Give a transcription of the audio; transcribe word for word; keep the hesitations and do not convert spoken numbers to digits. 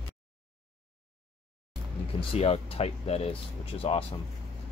You can see how tight that is, which is awesome.